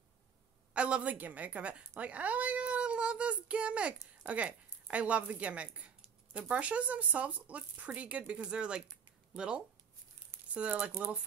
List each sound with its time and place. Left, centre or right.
0.7 s speech: centre